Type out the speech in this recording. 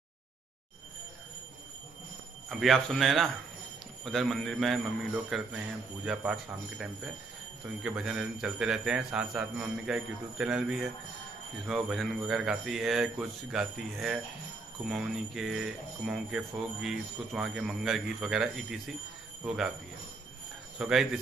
अभी आप सुन रहे हैं ना, उधर मंदिर में मम्मी लोग करते हैं पूजा पाठ शाम के टाइम पे, तो उनके भजन वजन चलते रहते हैं। साथ साथ में मम्मी का एक यूट्यूब चैनल भी है जिसमें वो भजन वगैरह गाती है, कुछ गाती है कुमाऊँ के फोक गीत, कुछ वहाँ के मंगल गीत वगैरह ETC वो गाती है। So guys.